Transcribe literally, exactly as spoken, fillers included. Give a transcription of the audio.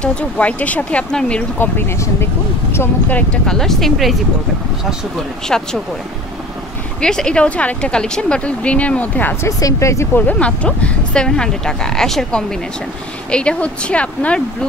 এটা হচ্ছে হোয়াইটের সাথে আপনার মেরুন কম্বিনেশন, দেখুন চমৎকার একটা কালার, সেম প্রাইসই পড়বে সাতশো করে। সাতশো করে। ভিউয়ার্স, এটা হচ্ছে আরেকটা কালেকশন, বাটল গ্রিনের মধ্যে আছে, সেম প্রাইসই পড়বে মাত্র সেভেন হান্ড্রেড টাকা, অ্যাশের কম্বিনেশন। এইটা হচ্ছে আপনার ব্লু।